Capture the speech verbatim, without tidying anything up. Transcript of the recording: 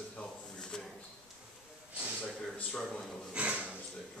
Help from your bigs. Seems like they're struggling a little at times to come.